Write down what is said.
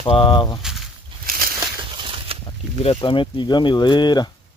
Fava. Aqui diretamente de Gameleira.